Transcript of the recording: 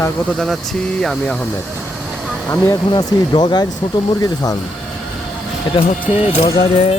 স্বাগত জানাচ্ছি, আমি আহমেদ। আমি এখন আছি ডগাইর ছোট মুরগির ফার্ম। এটা হচ্ছে ডগাইরের।